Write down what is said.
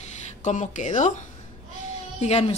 Cómo quedó. Díganme.